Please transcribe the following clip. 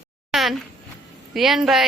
વિયાનભાઈ.